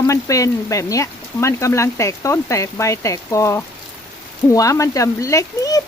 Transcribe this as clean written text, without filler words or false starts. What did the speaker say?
มันเป็นแบบเนี้ย มันกำลังแตกต้นแตกใบแตกกอ หัวมันจะเล็กนิด